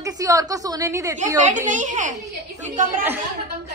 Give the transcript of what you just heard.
किसी और को सोने नहीं देती होगी। बेड नहीं है, ये कमरा नहीं।